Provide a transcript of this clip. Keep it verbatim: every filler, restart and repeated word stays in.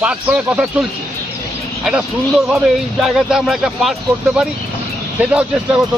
Park করার কথা চলছে, একটা সুন্দরভাবে এই জায়গাতে আমরা একটা পার্ক করতে পারি সেটাও চেষ্টা করতে।